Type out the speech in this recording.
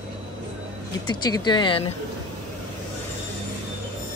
Gittikçe gidiyor yani.